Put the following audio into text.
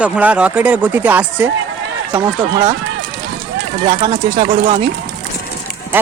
ঘোড়া রকেটের গতিতে আসছে, সমস্ত ঘোড়া দেখানোর চেষ্টা করব আমি।